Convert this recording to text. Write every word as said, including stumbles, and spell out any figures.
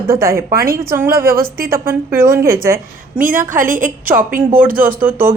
पद्धत आहे. पाणी चांगलं व्यवस्थित आपण पिळून घ्यायचं आहे. मी ना खाली एक चॉपिंग बोर्ड जो असतो तो.